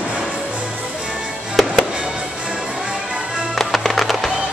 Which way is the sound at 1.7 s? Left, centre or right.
Right.